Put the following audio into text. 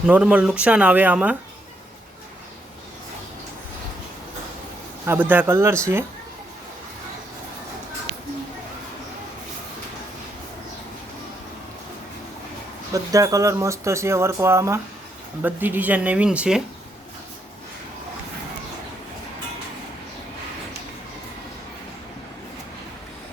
Normal નુકસાન આવે આમાં. આ બધા કલર છે. બધા કલર મસ્ત છે વર્કવાળામાં, બધી ડિઝાઇન નવીન છે.